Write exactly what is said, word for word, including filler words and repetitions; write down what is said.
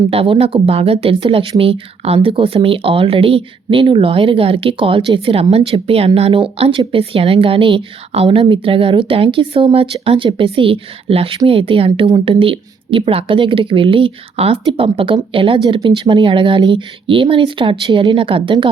ఉంటావో నాకు బాగా తెలుసు లక్ష్మి, అందుకోసమే ఆల్రెడీ నేను లాయర్ గారికి కాల్ చేసి రమ్మని చెప్పి అన్నాను అని చెప్పేసి అనగానే, అవునా మిత్ర గారు, thank you so much అని చెప్పేసి లక్ష్మి అయితే అంటూ ఉంటుంది. ఇప్పుడు అక్క దగ్గరికి వెళ్ళి ఆస్తి పంపకం ఎలా జరిపించమని అడగాలి, ఏమని స్టార్ట్ చేయాలి నాకు అర్థం.